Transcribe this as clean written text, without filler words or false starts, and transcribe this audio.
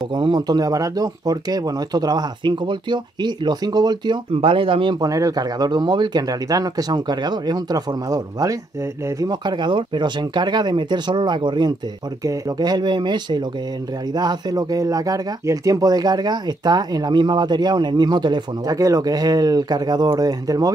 Con un montón de aparatos, porque bueno, esto trabaja a 5 voltios y los 5 voltios vale también poner el cargador de un móvil, que en realidad no es que sea un cargador, es un transformador, ¿vale? Le decimos cargador, pero se encarga de meter solo la corriente, porque lo que es el BMS, lo que en realidad hace lo que es la carga y el tiempo de carga está en la misma batería o en el mismo teléfono, ya que lo que es el cargador del móvil.